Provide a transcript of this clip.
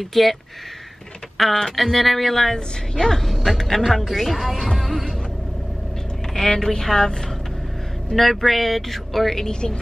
Get, and then I realized, yeah, like I'm hungry and we have no bread or anything.